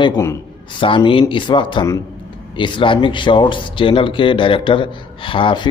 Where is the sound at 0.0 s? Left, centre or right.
Centre.